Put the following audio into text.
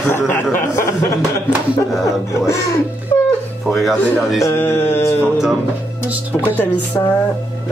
Ah, ouais. Faut regarder dans les yeux du fantôme. Pourquoi t'as mis ça?